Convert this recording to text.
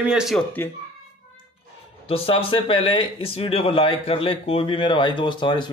ही ऐसी होती है। तो सबसे पहले इस वीडियो को लाइक कर ले, कोई भी मेरा भाई दोस्त हमारे इस।